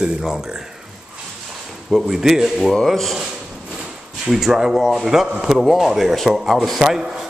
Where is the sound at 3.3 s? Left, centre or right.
Centre.